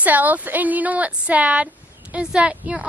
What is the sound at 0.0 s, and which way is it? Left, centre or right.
Speech, right.